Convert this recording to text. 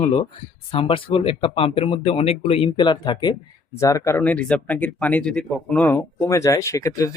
হলো সাবমার্সিবল একটা পাম্পের মধ্যে অনেকগুলো ইম্পেলার থাকে, যার কারণে রিজার্ভ ট্যাঙ্কির পানি যদি কখনো কমে যায় সেক্ষেত্রে যদি